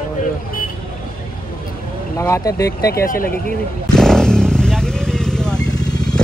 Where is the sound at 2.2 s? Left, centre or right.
Centre.